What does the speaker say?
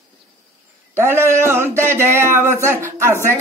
Talon te de abasa.